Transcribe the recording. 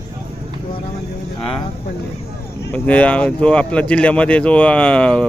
म्हणजे जो आपला जिल्ह्यामध्ये जो.